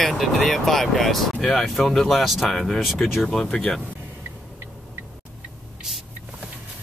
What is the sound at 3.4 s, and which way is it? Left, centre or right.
Speech, centre.